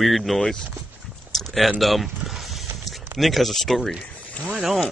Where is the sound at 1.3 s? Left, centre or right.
Centre.